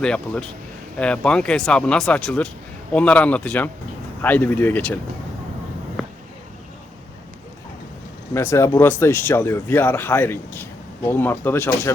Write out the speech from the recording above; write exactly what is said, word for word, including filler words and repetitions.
Yapılır? E, banka hesabı nasıl açılır? Onları anlatacağım. Haydi videoya geçelim. Mesela burası da işçi alıyor. We are hiring. Walmart'ta da çalışabilirsiniz.